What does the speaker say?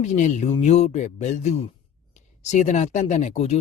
ပြည်နယ်လူမျိုးအတွက်ဘယ်သူစေတနာသန့်သန့်နဲ့ကိုကျိုး။